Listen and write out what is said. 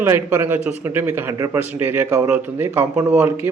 Light పరంగా చూసుకుంటే మీకు 100% ఏరియా కవర్ అవుతుంది. కాంపౌండ్ వాల్కి.